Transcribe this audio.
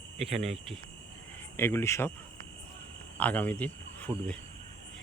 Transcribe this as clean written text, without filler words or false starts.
এখানে একটি। এগুলি সব আগামী দিন ফুটবে।